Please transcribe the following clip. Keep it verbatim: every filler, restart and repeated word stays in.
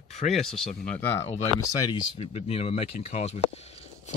Prius or something like that. Although Mercedes, you know, were making cars with